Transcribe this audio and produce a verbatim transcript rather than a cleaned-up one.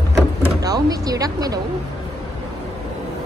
Đổ không biết nhiêu đất mới đủ.